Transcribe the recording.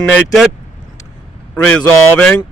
Resolving.